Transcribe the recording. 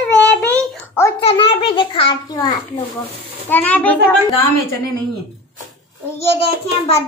वे भी और चना भी दिखाती हूँ आप लोगों को। चना भी तो बादाम है, चने नहीं है। ये देखें।